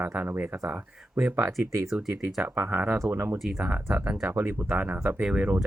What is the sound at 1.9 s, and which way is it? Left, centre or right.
Speech, centre.